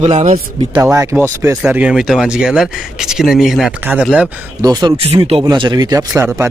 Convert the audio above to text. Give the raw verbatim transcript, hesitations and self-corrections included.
Bilamiz, bitta like bosib qo'yasizlar degan umiddaman, jigarlar. Kichkina mehnat qadrlab, do'stlar, uch yuz ming obunachilar yetyapti sizlarni.